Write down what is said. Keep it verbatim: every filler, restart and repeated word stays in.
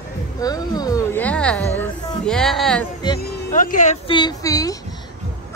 Ooh, yes, yes, yes. Okay, Fifi.